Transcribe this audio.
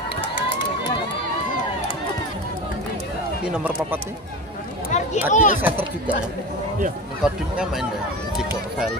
Ini nomor 4 nih. Adiknya setter juga ya? Iya. Kodimnya main ya, Ciko Fel.